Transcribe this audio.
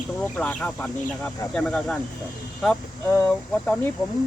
ต้องรบราค่าฟันนี้นะครับใช่ไหมครับท่าน ครับว่าตอนนี้ผม